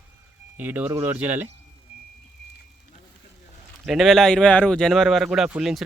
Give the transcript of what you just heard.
ఈ డోర్ కూడా ఒరిజినలే. 2026 జనవరి వరకు కూడా ఫుల్ ఇన్సూరెన్స్.